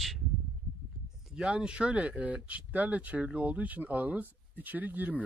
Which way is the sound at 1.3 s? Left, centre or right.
Centre.